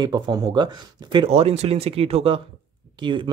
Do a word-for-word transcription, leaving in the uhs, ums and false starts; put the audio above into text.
Perform होगा, फिर और इंसुलिन सिक्रीट होगा कि।